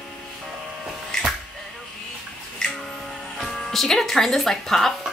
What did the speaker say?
Is she gonna turn this like pop?